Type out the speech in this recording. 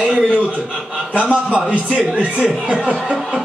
Eine Minute. Dann mach mal, ich zähl, ich zähl.